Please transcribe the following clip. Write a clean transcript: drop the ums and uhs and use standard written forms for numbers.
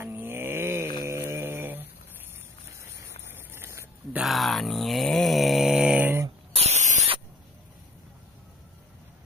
Daniel. Daniel.